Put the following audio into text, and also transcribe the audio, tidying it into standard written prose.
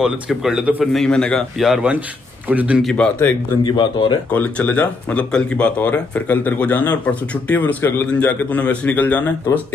College skip कर लेते। फिर नहीं, मैंने कहा यार वंश कुछ दिन की बात है, एक दिन की बात और है, कॉलेज चले जा, मतलब कल की बात और है, फिर कल तेरे को जाना है और परसों छुट्टी है, फिर उसके अगले दिन जाके तूने वैसे निकल जाना है, तो बस।